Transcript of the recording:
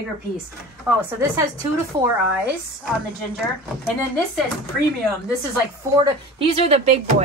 Bigger piece. Oh, so this has 2 to 4 eyes on the ginger. And then this says premium. This is like 4 to, these are the big boys.